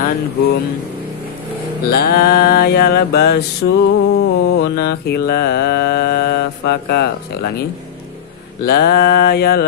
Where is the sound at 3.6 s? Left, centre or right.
Left.